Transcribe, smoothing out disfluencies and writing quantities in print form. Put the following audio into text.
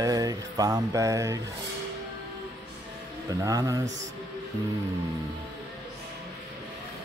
Farm bag, bananas.